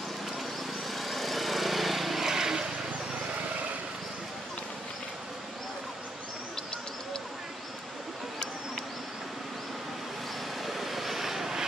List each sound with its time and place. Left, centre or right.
0.9 s lawn mower: centre
2.2 s vehicle: centre
10.6 s vehicle: centre